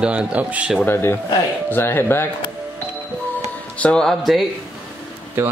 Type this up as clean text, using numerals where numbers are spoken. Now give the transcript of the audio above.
Doing, oh shit, what'd I do? Hey. Is that hit back? So update.